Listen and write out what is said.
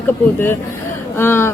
போகுது.